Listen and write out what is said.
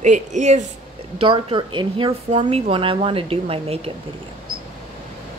It is darker in here for me when I want to do my makeup videos.